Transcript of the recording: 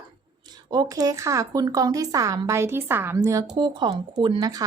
โอเคค่ะ คุณกองที่ 3 ใบที่ 3 เนื้อคู่ของคุณนะคะ